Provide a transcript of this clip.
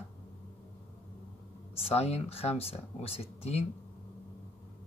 Sine 65.